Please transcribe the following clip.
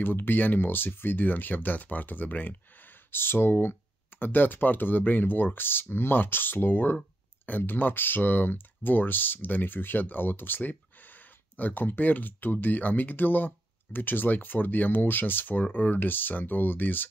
Would be animals if we didn't have that part of the brain. So that part of the brain works much slower and much worse than if you had a lot of sleep, compared to the amygdala, which is like for the emotions, for urges and all of these.